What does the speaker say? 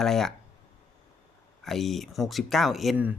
อะไรอะไอ 69N